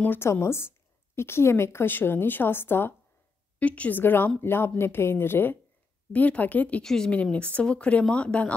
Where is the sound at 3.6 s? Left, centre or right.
Left.